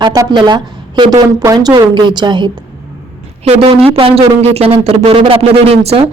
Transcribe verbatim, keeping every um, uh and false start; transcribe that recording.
आता आपल्याला हे दोन पॉईंट जोडून घ्यायचे आहेत. हे दोन्ही पॉईंट जोडून घेतल्यानंतर बरोबर आपलं दीड इंच.